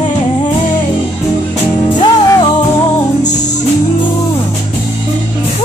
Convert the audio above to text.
Don't you?